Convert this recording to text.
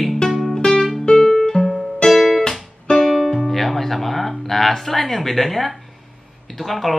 Ya, masih sama. Nah, selain yang bedanya itu kan kalau